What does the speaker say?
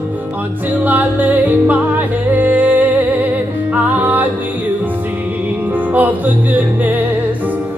Until I lay my head, I will sing of the goodness.